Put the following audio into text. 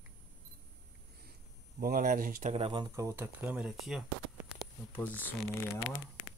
Bom, galera, a gente tá gravando com a outra câmera aqui, ó. Eu posicionei ela.